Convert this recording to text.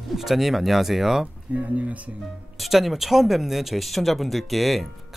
실장님 안녕하세요. 네, 안녕하세요. 실장님을 처음 뵙는 저희 시청자분들께